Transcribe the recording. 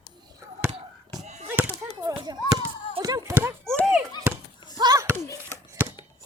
Burada köpek var hocam. Hocam köpek. Uy! Ha!